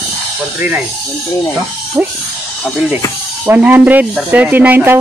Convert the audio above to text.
139. 139. Uy. Ang building. 139,000.